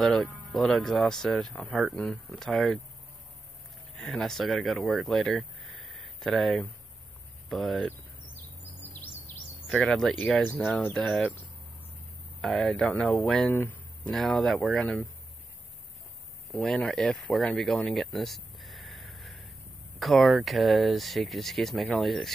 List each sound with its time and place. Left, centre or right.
0.0 s speech: centre
4.0 s speech: centre
8.9 s bird vocalization: left
9.7 s speech: centre
12.4 s speech: centre
13.5 s speech: left
14.0 s speech: centre
16.5 s speech: centre
17.6 s a sound: centre
20.0 s speech: centre